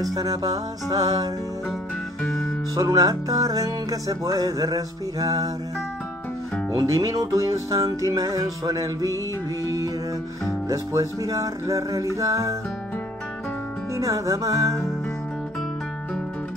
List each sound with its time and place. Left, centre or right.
0.0 s music: right
2.7 s music: right
6.7 s music: right
10.7 s speech: right
13.9 s speech: right